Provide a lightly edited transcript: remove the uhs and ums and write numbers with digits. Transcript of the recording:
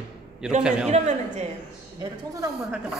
이렇게 하면 이러면 이제 애들 청소당번 할 때.